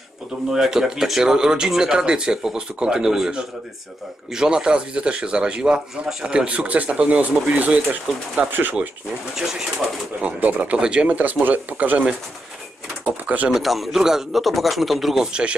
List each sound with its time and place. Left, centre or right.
0.5 s speech: centre; by 8.7 s right
9.3 s speech: centre
10.2 s speech: right
13.0 s bird: right
13.5 s speech: centre